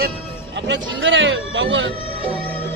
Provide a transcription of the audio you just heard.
आपला सिंगर आहे बावन.